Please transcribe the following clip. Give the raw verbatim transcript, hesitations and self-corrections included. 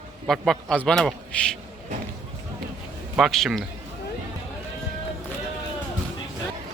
Bak bak az bana bak. Şş. Bak şimdi.